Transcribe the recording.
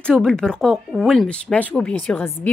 بالبرقوق والمشماش و bien sûr الزبيب.